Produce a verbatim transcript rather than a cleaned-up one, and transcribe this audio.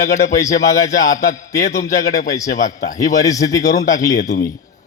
पैसे मागायचे, आता ते तुमच्याकडे पैसे मागता. ही परिस्थिती करून टाकली आहे तुम्ही.